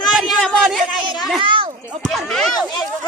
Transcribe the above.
เปิ้นเฮียบ่นี่